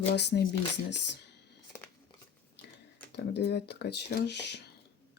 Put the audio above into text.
Власний бізнес. Так, дев'ятка чаш.